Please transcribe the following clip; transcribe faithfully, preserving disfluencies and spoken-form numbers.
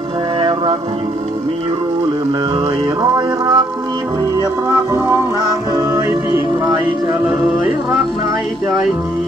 แท้รักอยู่มีรู้ลืมเลยรอยรักนี้เปรียบรักน้องนางเอ๋ยพี่ไกลเฉลยรักในใจจริง